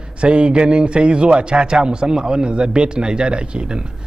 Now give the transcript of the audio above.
Sai ganin sai zuwa caca, musamman a wannan Bet Naija da ake ɗin nan.